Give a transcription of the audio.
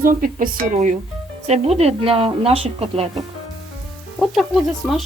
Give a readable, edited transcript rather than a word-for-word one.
Знов підпасірую. Це буде для наших котлеток. От таку засмажку.